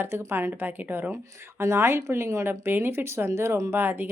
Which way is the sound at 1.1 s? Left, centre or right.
Right.